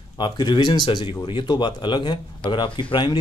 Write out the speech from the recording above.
आपकी revision surgery हो रही है तो बात अलग है। अगर आपकी प्राइमरी